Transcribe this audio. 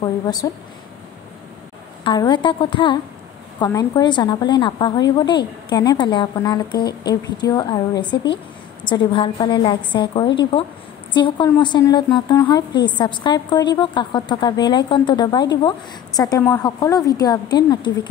কৰিবচোন। আৰু এটা কথা, কমেণ্ট কৰি জনাবলৈ নাপাহৰিব দেই, কেনে পালে আপোনালোকে এই ভিডিঅ' আৰু ৰেচিপি। যদি ভাল পালে লাইক, শ্বেয়াৰ কৰি দিব। যিসকল মোৰ চেনেলত নতুন হয়, প্লিজ ছাবস্ক্ৰাইব কৰি দিব, কাষত থকা বেল আইকনটো দবাই দিব, যাতে মোৰ সকলো video update notification.